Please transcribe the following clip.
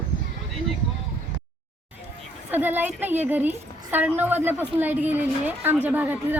सध्या लाईट नाही आहे घरी. 9:30 वाजल्यापासून लाईट गेलेली आहे आमच्या भागातली.